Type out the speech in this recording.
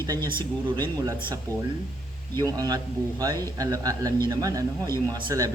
Kita niya siguro rin mulat sa poll, yung Angat Buhay, alam niyo naman, ano ho, yung mga celebrity.